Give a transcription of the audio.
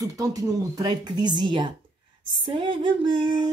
O botão tinha um letreiro que dizia: segue-me.